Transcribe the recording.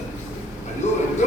അയ്യോ.